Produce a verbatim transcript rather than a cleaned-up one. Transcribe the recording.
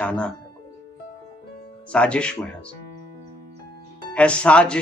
जाना है, साजिश में है, है साजिश।